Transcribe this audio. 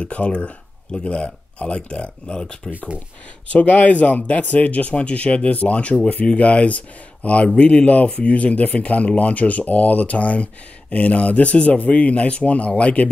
The color, look at that. I like that. That looks pretty cool. So guys, that's it. Just want to share this launcher with you guys. I really love using different kind of launchers all the time. And this is a really nice one. I like it.